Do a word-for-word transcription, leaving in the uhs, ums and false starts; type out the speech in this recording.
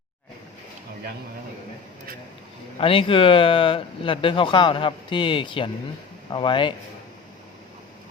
เอายังมาแล้ว อันนี้คือ ladder คร่าวๆนะครับที่เขียนเอาไว้